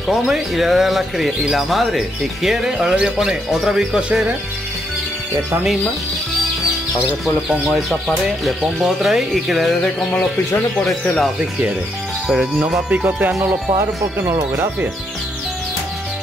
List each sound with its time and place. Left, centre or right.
0.3 s speech: centre
7.6 s speech: centre
8.6 s speech: centre
12.3 s speech: centre
12.9 s music: right
13.7 s speech: right